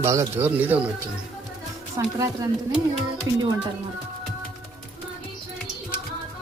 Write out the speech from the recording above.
బాగా జోరు నీదే ఉన్నట్టుంది. సంక్రాంతి అంటేనే పిండి వంటలు మరి.